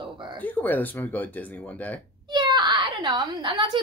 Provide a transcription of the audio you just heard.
Over. You could wear this when we go to Disney one day. Yeah, I don't know. I'm not too